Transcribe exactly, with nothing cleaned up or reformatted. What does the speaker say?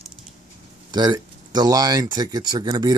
that the line tickets are gonna be.